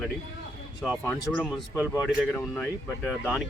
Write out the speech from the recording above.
Already. So ఆ funds కూడా municipal body దగ్గర ఉన్నాయి. బట్ దానికి.